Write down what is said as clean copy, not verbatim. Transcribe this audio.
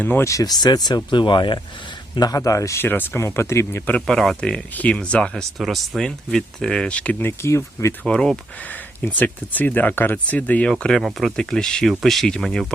Ночі, все це впливає. Нагадаю ще раз, кому потрібні препарати хімзахисту рослин від шкідників, від хвороб, інсектициди, акарициди є окремо проти кліщів. Пишіть мені в